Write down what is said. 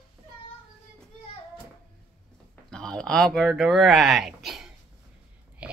All over the world.